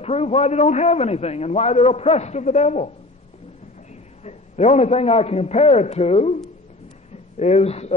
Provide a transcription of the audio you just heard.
Prove why they don't have anything and why they're oppressed of the devil. The only thing I can compare it to is